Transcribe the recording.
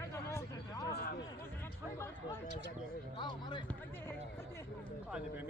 Ajde bre.